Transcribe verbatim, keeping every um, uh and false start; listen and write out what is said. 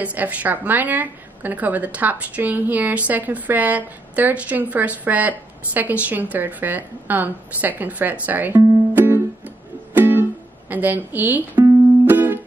Is F sharp minor. I'm gonna cover the top string here, second fret, third string, first fret, second string, third fret, um, second fret, sorry. And then E.